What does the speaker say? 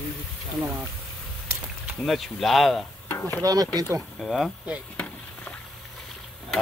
No más. Una chulada. Una chulada más pinto. ¿Verdad? Sí.